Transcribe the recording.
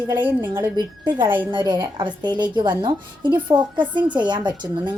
നിങ്ങൾ വിട്ട് കളയുന്ന ഒരു അവസ്ഥയിലേക്ക് വന്നു. ഇനി ഫോക്കസിങ് ചെയ്യാൻ പറ്റുന്നു.